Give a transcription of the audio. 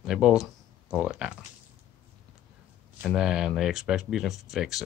They both pull it down. And then they expect me to fix it.